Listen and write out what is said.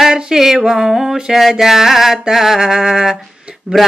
ವಂಶಜಾತ.